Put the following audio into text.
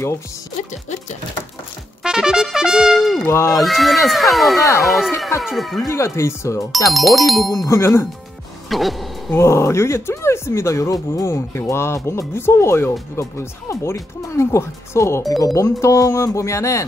역시 으짜 으짜. 와, 이 친구는 상어가 세 파츠로 분리가 돼 있어요. 일단 머리 부분 보면은 와, 여기가 뚫려 있습니다, 여러분. 와, 뭔가 무서워요. 누가 뭐 상어 머리 토막낸 것 같아서. 그리고 몸통은 보면은